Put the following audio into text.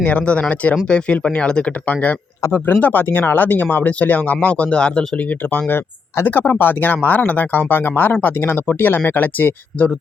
இறந்ததை நினச்சி ரொம்ப ஃபீல் பண்ணி அழுதுகிட்டு இருப்பாங்க. அப்போ பிருந்தா பார்த்தீங்கன்னா அழாதீங்கம்மா அப்படின்னு சொல்லி அவங்க அம்மாவுக்கு வந்து ஆறுதல் சொல்லிக்கிட்டு இருப்பாங்க. அதுக்கப்புறம் பார்த்தீங்கன்னா மாறனை தான் காமிப்பாங்க. மாறன் பார்த்தீங்கன்னா அந்த பொட்டி எல்லாமே கலைச்சி இந்த ஒரு